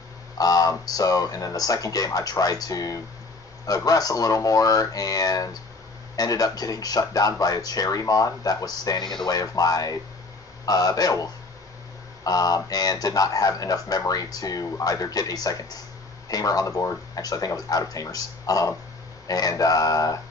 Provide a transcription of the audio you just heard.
And then the second game, I tried to aggress a little more and ended up getting shut down by a Cherrymon that was standing in the way of my Beowulf, and did not have enough memory to either get a second Tamer on the board. Actually, I think I was out of Tamers. And